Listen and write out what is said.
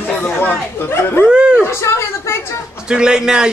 Woo! Did you show him the picture? It's too late now.